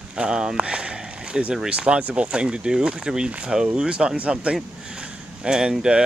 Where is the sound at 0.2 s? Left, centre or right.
Centre.